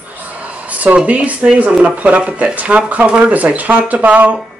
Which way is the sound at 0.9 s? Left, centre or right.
Right.